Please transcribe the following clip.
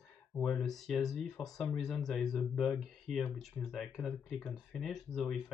Well, a CSV. For some reason there is a bug here, which means that I cannot click on finish. Though if